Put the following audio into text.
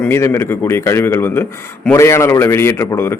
மீதம் இருக்கக்கூடிய கழிவுகள் வந்து முறையான அளவில் வெளியேற்றப்படுவதற்கு.